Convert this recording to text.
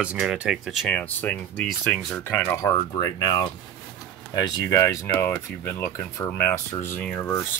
Wasn't going to take the chance. These things are kind of hard right now, as you guys know, if you've been looking for Masters of the Universe.